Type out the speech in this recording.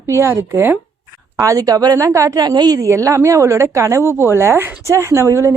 ஹாப்பியா இருக்கு. அதுக்கப்புறம் தான் காட்டுறாங்க இது எல்லாமே அவளோட கனவு போல. ச்சே, நம்ம இவ்வளோ.